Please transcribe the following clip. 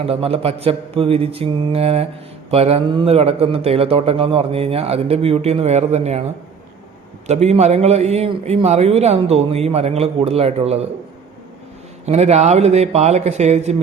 നല്ല പച്ചപ്പ് വിരിച്ചിങ്ങനെ പരന്ന് കിടക്കുന്ന തേയിലത്തോട്ടങ്ങൾ എന്ന് പറഞ്ഞു കഴിഞ്ഞാൽ അതിന്റെ ബ്യൂട്ടി ഒന്ന് വേറെ തന്നെയാണ്. അപ്പോൾ ഈ മരങ്ങൾ ഈ മറയൂരാണെന്ന് തോന്നുന്നു ഈ മരങ്ങൾ കൂടുതലായിട്ടുള്ളത്. അങ്ങനെ രാവിലെ ഇതേ പാലൊക്കെ ശേഖരിച്ച്.